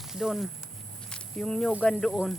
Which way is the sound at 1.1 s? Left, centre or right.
Centre.